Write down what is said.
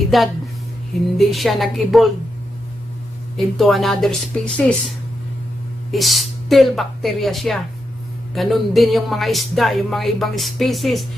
Edad, hindi siya nag-evolve into another species. Still bacteria siya. Ganun din yung mga isda, yung mga ibang species.